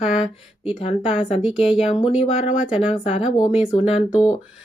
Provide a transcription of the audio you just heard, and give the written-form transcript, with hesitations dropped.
tiṭṭhantā santike yaṃ munivaravacanaṃ sādhavo me suṇantu.